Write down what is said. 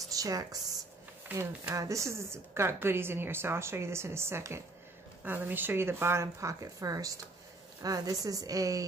Checks. And this has got goodies in here, so I'll show you this in a second. Let me show you the bottom pocket first. This is a